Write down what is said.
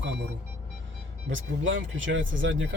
Камеру. Без проблем включається задня камера.